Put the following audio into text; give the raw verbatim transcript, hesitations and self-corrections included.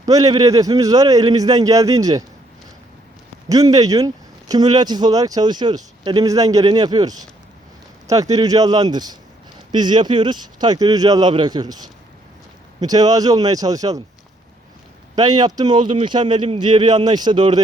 Böyle bir hedefimiz var ve elimizden geldiğince gün be gün kümülatif olarak çalışıyoruz. Elimizden geleni yapıyoruz. Takdiri Yüce Allah'ındır. Biz yapıyoruz, takdiri Yüce Allah'a bırakıyoruz. Mütevazi olmaya çalışalım. Ben yaptım oldu mükemmelim diye bir anlayış da doğru değil.